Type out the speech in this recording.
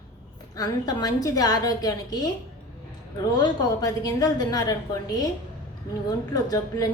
అంత మంచిది ఆరోగ్యానికి. రోజుకు ఒక 10 గింజలు తిన్నారనుకోండి, మీ ఒంట్లో జబ్బులన్నీ.